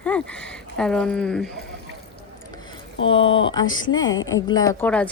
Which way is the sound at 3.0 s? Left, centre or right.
Centre.